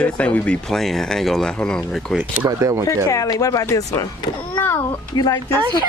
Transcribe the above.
Everything we be playing, I ain't going to lie. Hold on real quick. What about that one, Callie? Here, Callie, what about this one? No. You like this one?